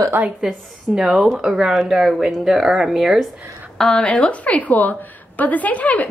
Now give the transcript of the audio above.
Like this snow around our window or our mirrors, and it looks pretty cool. But at the same time,